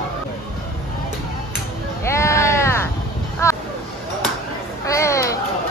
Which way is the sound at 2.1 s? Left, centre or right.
Centre.